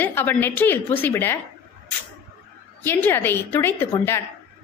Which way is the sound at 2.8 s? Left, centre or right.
Centre.